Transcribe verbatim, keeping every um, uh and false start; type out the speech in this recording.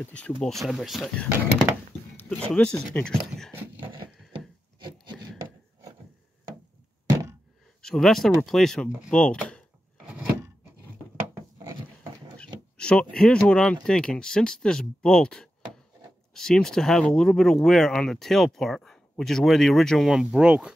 Get these two bolts side by side. So this is interesting. So that's the replacement bolt. So here's what I'm thinking. Since this bolt seems to have a little bit of wear on the tail part, which is where the original one broke.